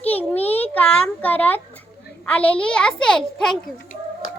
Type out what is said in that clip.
मी काम करत आलेली असेल. Thank you.